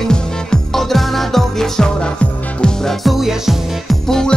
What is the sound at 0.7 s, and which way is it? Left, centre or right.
Music, centre.